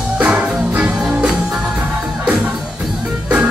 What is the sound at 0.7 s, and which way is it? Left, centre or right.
Music, centre.